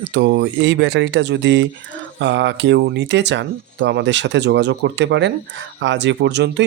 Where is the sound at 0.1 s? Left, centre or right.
Right.